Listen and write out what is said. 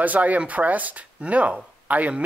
Was I impressed? No. I